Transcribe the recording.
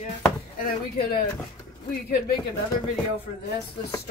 And then we could make another video for this.